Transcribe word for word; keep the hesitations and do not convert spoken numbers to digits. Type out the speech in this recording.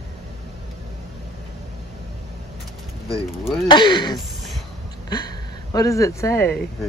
Babe, what is this? What does it say?